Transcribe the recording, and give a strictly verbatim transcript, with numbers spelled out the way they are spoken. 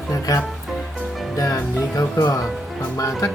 นะครับ ด้านนี้เขาก็ประมาณสัก